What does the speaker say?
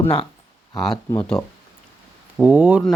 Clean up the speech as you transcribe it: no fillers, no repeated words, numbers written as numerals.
ఆత్మతో పూర్ణ.